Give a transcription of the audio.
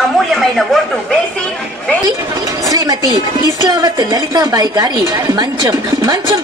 అమూల్యమైన ఓటు వేసి శ్రీమతి ఇస్లావత్ లలితాబాయి గారి మంచం.